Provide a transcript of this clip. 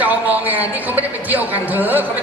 จองอแงนี่เขาไม่ได้ไปเที่ยวกันเธอเขาไป